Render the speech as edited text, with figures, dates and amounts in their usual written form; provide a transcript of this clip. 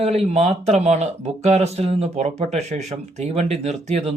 മാത്രമാണ് ബുക്കാറസ്റ്റിൽ നിന്ന് പുറപ്പെട്ട ശേഷം തീവണ്ടി നിർത്തിയതെന്ന്.